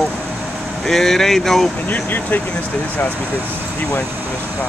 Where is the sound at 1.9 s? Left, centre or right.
Left.